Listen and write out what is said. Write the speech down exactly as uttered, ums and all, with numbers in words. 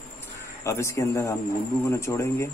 अब इसके अंदर हम नींबू को निचोड़ेंगे।